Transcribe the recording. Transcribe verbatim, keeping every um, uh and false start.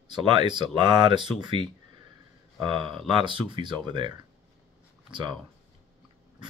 It's a lot. It's a lot of Sufi, uh, a lot of Sufis over there. So.